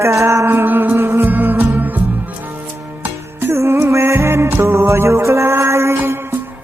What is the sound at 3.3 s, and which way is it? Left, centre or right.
Music, right.